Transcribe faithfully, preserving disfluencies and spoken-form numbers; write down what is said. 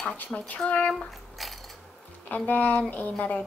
Attach my charm, and then another